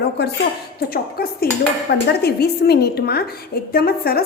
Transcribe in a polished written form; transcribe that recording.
કરશો તો ચોક્કસથી લોટ 15થી 20 મિનિટમાં એકદમ જ સરસ.